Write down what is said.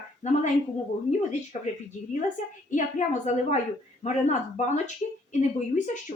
На маленькому вогні водичка вже підігрілася, і я прямо заливаю маринад в баночки і не боюся, що